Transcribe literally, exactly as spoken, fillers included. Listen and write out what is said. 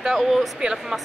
Och spela på massa.